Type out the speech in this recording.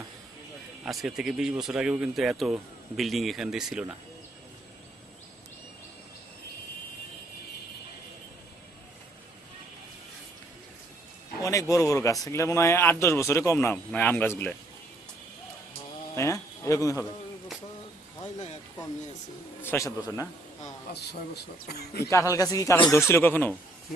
আজকে থেকে 20 বছর আগেও কিন্তু এত বিল্ডিং এখান দিয়ে ছিল না। অনেক বড় বড় গাছ, এগুলো মনে হয় 8-10 বছরে কম না মনে হয় আম গাছগুলো, তাই না? এরকমই হবে। হয় না, কমই আছে। 6-7 বছর না? 5-6 বছর। এই কাঁঠাল গাছে কি কাঁঠাল ধরছিল কখনো?